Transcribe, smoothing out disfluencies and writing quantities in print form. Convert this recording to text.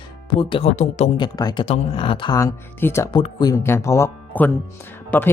พูดกับเขาตรงๆอย่างไรก็ต้องหาทางที่จะพูดคุยเหมือนกัน เพราะว่าคนประเภ